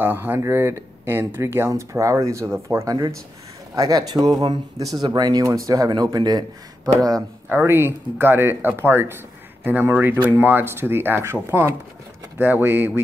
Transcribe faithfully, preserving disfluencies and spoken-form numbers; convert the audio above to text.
a hundred and three gallons per hour. These are the four hundreds. I got two of them. This is a brand new one, still haven't opened it, but uh, I already got it apart and I'm already doing mods to the actual pump. That way we